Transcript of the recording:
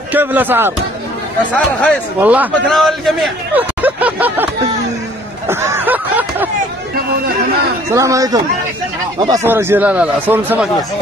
كيف الأسعار؟ أسعار رخيص والله، متناول الجميع. السلام عليكم. ما بصور شيء، لا لا لا، أصور سمك بس.